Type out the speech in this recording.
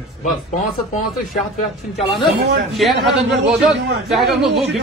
بس 500 500، 600 600 چھِنہٕ چلان حظ۔ 600 پٮ۪ٹھ بوز حظ، ژٕ ہٮ۪کَکھ نہٕ لُکھ۔